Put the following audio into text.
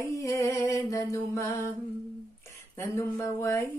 Nanuma, Nanuma.